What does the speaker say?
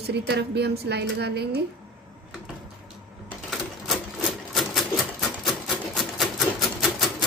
दूसरी तरफ भी हम सिलाई लगा लेंगे।